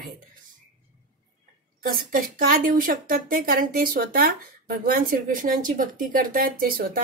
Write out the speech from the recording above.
आहेत. का देऊ शकतात ते? कारण ते स्वतः भगवान श्रीकृष्णांची भक्ती करतायत, ते स्वतः.